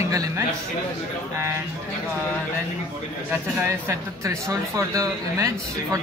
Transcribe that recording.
Single image, and then that's it. I set the threshold for the image for.